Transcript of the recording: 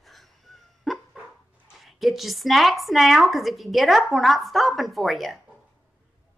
Get your snacks now, because if you get up, we're not stopping for you.